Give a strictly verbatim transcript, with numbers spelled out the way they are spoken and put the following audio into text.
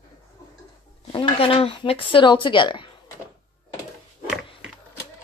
And I'm gonna mix it all together.